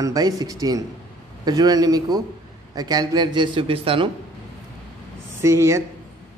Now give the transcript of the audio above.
1/16. ఇక్కడ చూడండి, మీకు క్యాలిక్యులేట్ చేసి చూపిస్తాను. See here.